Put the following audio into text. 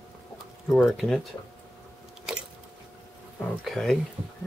You're working it. Okay.